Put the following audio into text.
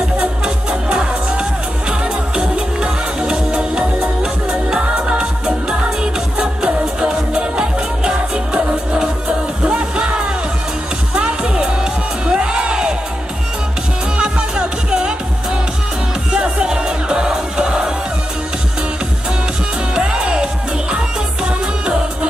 Touch 하나뿐인 my lover. 내 머리부터 뽀뽀 내 발끝까지 뽀뽀뽀뽀. 다시 Great. 한 번 더 크게. Just Great. 네 앞에서는.